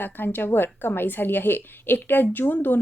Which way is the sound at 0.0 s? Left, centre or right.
Left.